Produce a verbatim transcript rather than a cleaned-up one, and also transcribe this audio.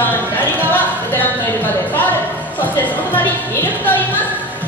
左側、ベテランのイルカでパール、そしてその隣ミルクと言います。